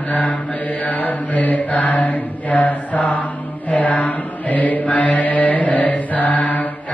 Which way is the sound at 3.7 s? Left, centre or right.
Left.